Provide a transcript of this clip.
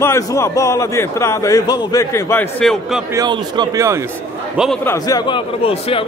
Mais uma bola de entrada aí, vamos ver quem vai ser o campeão dos campeões. Vamos trazer agora para você.